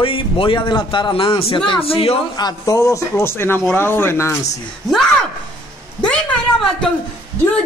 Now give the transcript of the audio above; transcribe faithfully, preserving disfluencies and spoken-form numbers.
Hoy voy a delatar a Nancy. No, amigo. Atención A todos los enamorados de Nancy. ¡No! Dime, Roberto. Yo.